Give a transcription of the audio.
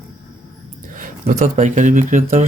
অর্থাৎ পাইকারি বিক্রেতার।